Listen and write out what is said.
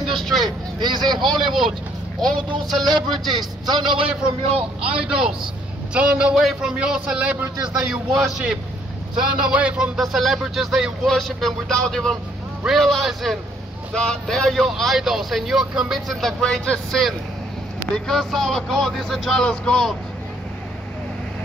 Industry is in Hollywood. All those celebrities, turn away from your idols. Turn away from your celebrities that you worship. Turn away from the celebrities that you worship and without even realizing that they are your idols and you're committing the greatest sin. Because our God is a jealous God.